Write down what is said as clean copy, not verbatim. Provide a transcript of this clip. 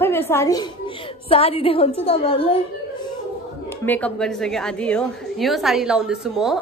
खै मेरो साडी, साडी देखाउँछु तपाईँहरूलाई। मेकअप गरिसकेँ आधी हो। यो साडी लाउँदैछु म।